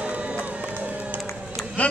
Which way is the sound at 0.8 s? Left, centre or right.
Right.